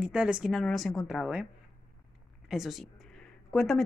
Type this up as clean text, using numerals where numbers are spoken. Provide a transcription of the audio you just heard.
De la esquina no las he encontrado, ¿eh? Eso sí. Cuéntame.